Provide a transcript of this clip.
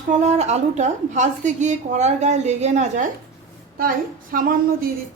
কাঁচকলার আলুটা ভাজতে গিয়ে কড়ার গায়ে লেগে না যায়, তাই সামান্য দিয়ে দিচ্ছি।